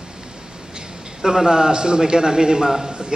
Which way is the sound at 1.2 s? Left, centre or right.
Centre.